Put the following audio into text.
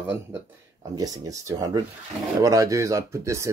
Oven, but I'm guessing it's 200. So what I do is I put this